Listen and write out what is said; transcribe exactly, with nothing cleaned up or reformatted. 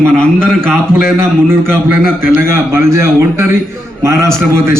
మన అందరం కాపులైనా, మున్నూరు కాపులైనా, తెల్లగా, బలిజ, ఒంటరి, మహారాష్ట్ర పోతే.